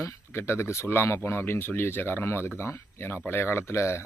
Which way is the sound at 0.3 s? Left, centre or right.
Left.